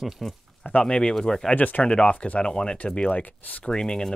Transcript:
I thought maybe it would work. I just turned it off because I don't want it to be like screaming in the